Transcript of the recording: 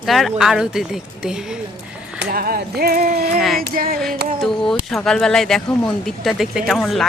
আরতি দেখতে। হ্যাঁ, তো সকালবেলায় দেখো মন্দিরটা দেখতে কেমন।